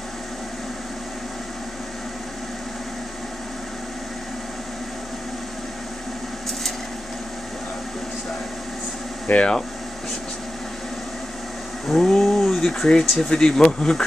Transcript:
The awkward silence. Yeah. Ooh, the creativity mode.